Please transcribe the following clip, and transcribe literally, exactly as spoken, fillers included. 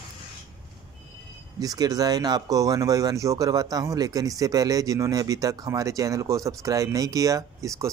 जिसके डिज़ाइन आपको one by one show करवाता हूं। लेकिन इससे पहले जिन्होंने अभी तक हमारे चैनल को सब्सक्राइब नहीं किया, इसको।